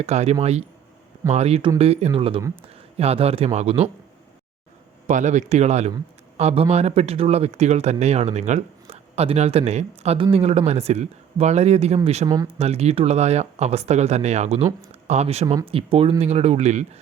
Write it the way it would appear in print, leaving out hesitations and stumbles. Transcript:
കാര്യമായി മാറിയിട്ടുണ്ട് എന്നുള്ളതും യാഥാർത്ഥ്യമാകുന്നു. പല വ്യക്തികളാലും അപമാനപ്പെട്ടിട്ടുള്ള വ്യക്തികൾ തന്നെയാണ് നിങ്ങൾ. അതിനാൽ തന്നെ അതും നിങ്ങളുടെ മനസ്സിൽ വളരെയധികം വിഷമം നൽകിയിട്ടുള്ളതായ അവസ്ഥകൾ തന്നെയാകുന്നു. ആ വിഷമം ഇപ്പോഴും നിങ്ങളുടെ ഉള്ളിൽ